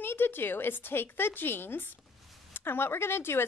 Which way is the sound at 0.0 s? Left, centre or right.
Left.